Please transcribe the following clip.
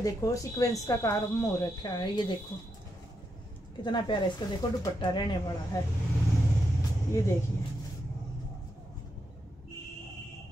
देखो सीक्वेंस का काम हो रखा है, ये देखो कितना प्यारा इसका देखो दुपट्टा रहने वाला है, ये देखिए।